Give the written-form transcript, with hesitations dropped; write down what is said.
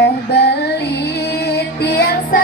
Beli tiang.